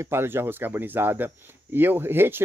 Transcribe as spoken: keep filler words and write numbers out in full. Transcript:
Palha de arroz carbonizada e eu retirei.